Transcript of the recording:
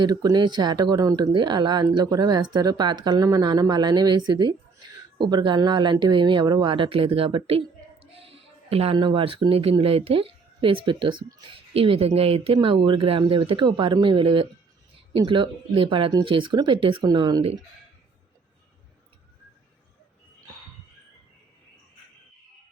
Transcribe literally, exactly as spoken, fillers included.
ఎరుకునే చేట కూడా ఉంటుంది, అలా అందులో కూడా వేస్తారు. పాతకాలంలో మా నాన్నమ్మ అలానే వేసేది. ఇప్పుడు కాలంలో అలాంటివి ఏమి ఎవరు వాడట్లేదు కాబట్టి ఇలా అన్నం వాడుచుకునే గిన్నెలు అయితే వేసి పెట్టేస్తాం. ఈ విధంగా అయితే మా ఊరు గ్రామ దేవతకి ఉపారం మేము ఇంట్లో దీపారాధన చేసుకుని పెట్టేసుకున్నామండి.